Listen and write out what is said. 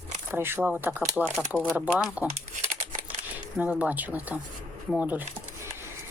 Прийшла отака плата повербанку. Ну, ви бачили там модуль.